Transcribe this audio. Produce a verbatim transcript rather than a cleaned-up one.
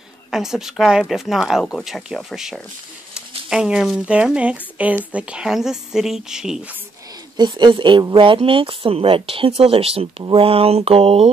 I'm subscribed. If not, I will go check you out for sure. And your their mix is the Kansas City Chiefs. This is a red mix, some red tinsel. There's some brown gold.